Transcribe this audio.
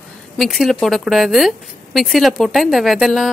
மிக்சியில் போடக்கூடாது. மிக்சியில் போட்டால் இந்த விதெல்லாம்